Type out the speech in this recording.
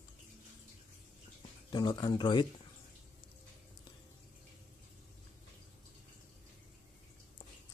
Download Android.